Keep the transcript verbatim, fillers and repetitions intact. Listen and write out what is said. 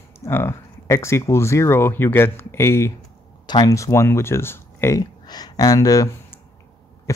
uh, x equals zero, you get a times one, which is a, and uh, if